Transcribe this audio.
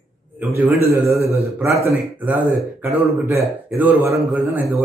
எப்படி வேண்டுதல், அதாவது பிரார்த்தனை, அதாவது கடவுள்கிட்ட ஏதோ ஒரு வரம் கேளுன்னா நான் இந்த.